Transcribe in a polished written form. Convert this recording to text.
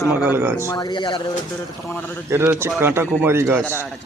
মাকাল গাছ, এটা হচ্ছে কাঁটা কুমারী গাছ।